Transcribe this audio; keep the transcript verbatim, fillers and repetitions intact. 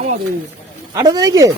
আঠারো তারিখে।